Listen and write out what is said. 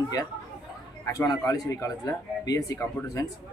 Here. ஆக்சுவலாக நான் காளீஸ்வரி காலேஜில் BSc computer science.